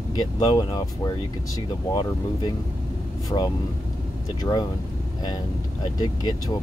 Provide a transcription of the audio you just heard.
Get low enough where you could see the water moving from the drone, and I did get to a